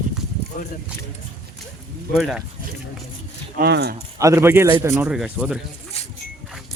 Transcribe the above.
ಗೋಲ್ಡ. ಹಾಂ, ಅದ್ರ ಬಗ್ಗೆ ಇಲ್ಲ ಐತೆ ನೋಡ್ರಿ ಗಾಯ್ಸ್, ಹೋದ್ರಿ.